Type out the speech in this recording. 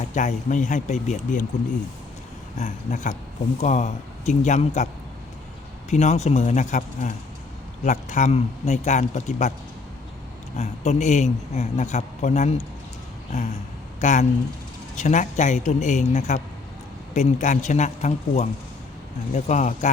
ใจไม่ให้ไปเบียดเบียนคนอื่น นะครับ ผมก็จึงย้ำกับ พี่น้องเสมอนะครับ หลักธรรมในการปฏิบัติ ตนเองนะครับ เพราะนั้น การชนะใจตนเองนะครับ เป็นการชนะทั้งปวง แล้วก็การ